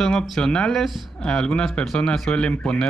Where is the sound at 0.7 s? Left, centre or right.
Centre.